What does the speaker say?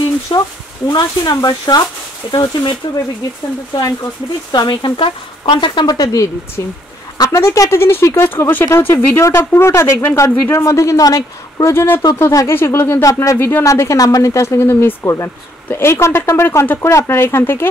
379 number shop. এটা হচ্ছে Metro Baby Gift Centre Toy and Cosmetics. তো আমি এখানকার কন্ট্যাক্ট নাম্বারটা দিয়ে দিচ্ছি। আপনাদেরকে একটা জিনিস রিকোয়েস্ট করবো, সেটা হচ্ছে ভিডিওটা পুরোটা দেখবেন, কারণ ভিডিওর মধ্যে কিন্তু অনেক প্রয়োজনীয় তথ্য থাকে, সেগুলো কিন্তু আপনারা ভিডিও না দেখে নাম্বার নিতে আসলে কিন্তু মিস করবেন। তো এই কন্ট্যাক্ট নাম্বারে কন্ট্যাক্ট করে আপনারা এখান থেকে।